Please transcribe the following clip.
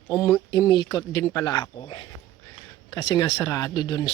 Umikot din pala ako. Kasi nga sarado dun.